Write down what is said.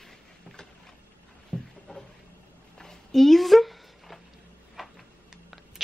Is.